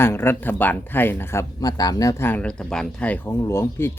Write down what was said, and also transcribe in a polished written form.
างรัฐบาลไทยนะครับ มาตามแนวทางรัฐบาลไทยของหลวงพี่